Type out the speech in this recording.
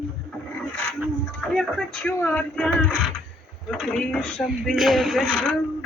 Я хочу опять по крышам бегать.